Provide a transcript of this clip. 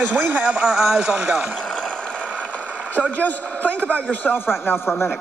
As we have our eyes on God. So just think about yourself right now for a minute.